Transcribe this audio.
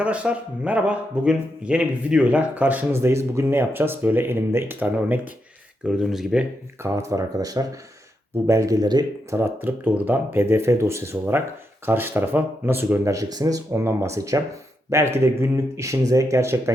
Arkadaşlar merhaba. Bugün yeni bir videoyla karşınızdayız. Bugün ne yapacağız? Böyle elimde iki tane örnek gördüğünüz gibi kağıt var arkadaşlar. Bu belgeleri tarattırıp doğrudan PDF dosyası olarak karşı tarafa nasıl göndereceksiniz ondan bahsedeceğim. Belki de günlük işinize gerçekten